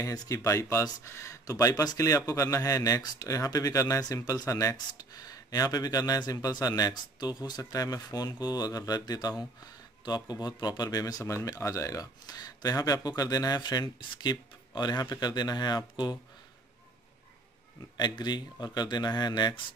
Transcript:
हैं इसकी बाईपास। तो बाईपास के लिए आपको करना है नेक्स्ट, यहाँ पे भी करना है सिंपल सा नेक्स्ट, यहाँ पे भी करना है सिंपल सा नेक्स्ट। तो हो सकता है मैं फ़ोन को अगर रख देता हूँ तो आपको बहुत प्रॉपर वे में समझ में आ जाएगा। तो यहाँ पे आपको कर देना है फ्रेंड स्किप, और यहाँ पे कर देना है आपको एग्री, और कर देना है नेक्स्ट।